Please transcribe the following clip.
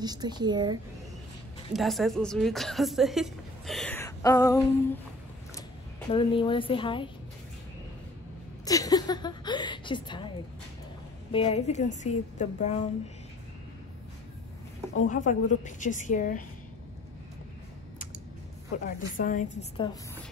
Just here. That says Uzuri Closet. Melanie, you want to say hi? She's tired. But yeah, if you can see the brown, oh, we have like little pictures here for our designs and stuff.